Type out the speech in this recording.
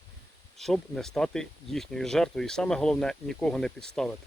Щоб не стати їхньою жертвою і, саме головне, нікого не підставити.